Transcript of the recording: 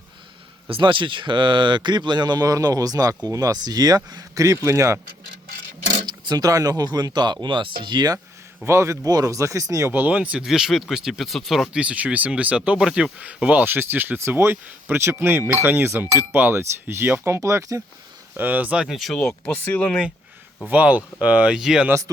Значить, кріплення номерного знаку у нас є, кріплення центрального гвинта у нас є. Вал відбору в захисній оболонці, дві швидкості 540 1080 обертів, вал шестишліцевий, причепний механізм під палець є в комплекті. Задній чулок посилений, вал є наступний.